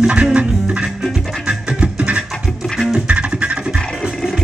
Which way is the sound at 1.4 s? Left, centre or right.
Right.